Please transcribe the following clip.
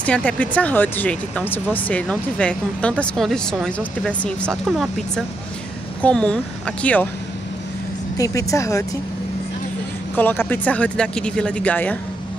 Tem até Pizza Hut, gente. Então, se você não tiver com tantas condições, ou se tiver assim, só de comer uma pizza comum, aqui, ó, tem Pizza Hut. Coloca a Pizza Hut daqui de Vila de Gaia.